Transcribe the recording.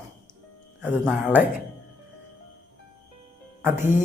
അത് നാളെ.